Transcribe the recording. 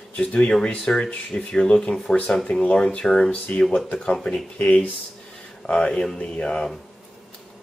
Just do your research. If you're looking for something long-term, see what the company pays in the